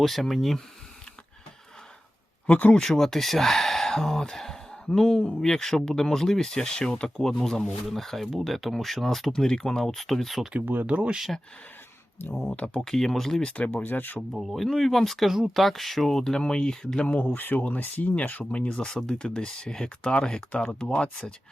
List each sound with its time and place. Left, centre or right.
0.0 s speech: centre
2.5 s speech: left
2.8 s speech: centre
10.8 s speech: right
12.5 s speech: left
12.8 s speech: centre
13.6 s speech: left
14.3 s speech: centre; by 17.3 s left
17.3 s speech: left
18.7 s speech: centre